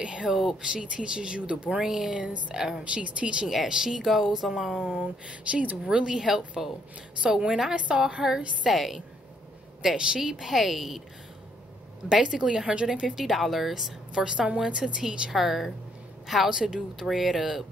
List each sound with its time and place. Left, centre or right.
0.0 s speech: right
0.3 s speech: centre
0.6 s speech: right
1.8 s speech: centre
2.8 s speech: right
3.6 s speech: centre
4.8 s speech: right
5.9 s speech: right; by 9.0 s centre
9.9 s speech: right
10.4 s speech: centre
12.1 s speech: centre
13.2 s speech: centre
14.1 s speech: right
15.3 s speech: centre